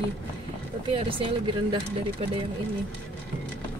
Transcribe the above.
Tapi harusnya lebih rendah daripada yang ini.